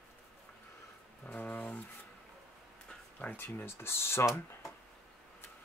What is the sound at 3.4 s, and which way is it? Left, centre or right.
Speech, left.